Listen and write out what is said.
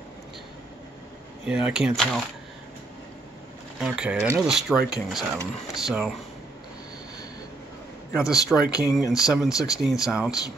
Yeah, I can't tell. Okay, I know the Strike Kings have them, so got the Strike King in 7/16 ounce.